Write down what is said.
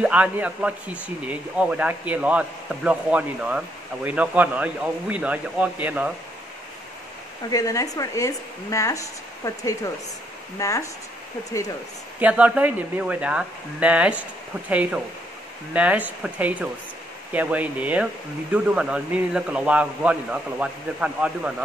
အာနီအကလခီစီနေအောဝဒါကဲလောတဘလခေါ်နီနော်အဝေနော်ကောနော်ယောဝီနော်ယောကဲနော် Okay, the next word is mashed potatoes. Mashed potatoes. ကဲတော့ပလိုက်နေမေဝဒါ mashed potato, mashed potatoes ကဲဝဲနေမီဒိုဒိုမနော်မီလကလဝါဂောနီနော်ကလဝါတိဖန်အော်ဒိုမနော်။